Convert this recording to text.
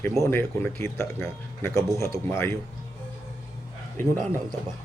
Kay mao na ako nakita nga nakabuhat og maayo. Ingon ana unta ba?